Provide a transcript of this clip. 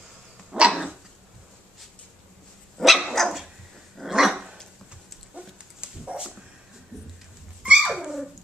(no speech)